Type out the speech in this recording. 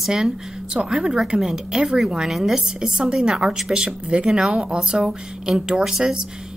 Sin. So I would recommend everyone, and this is something that Archbishop Vigano also endorses.